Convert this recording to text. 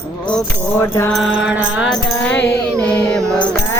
પોઢાણા દઈને.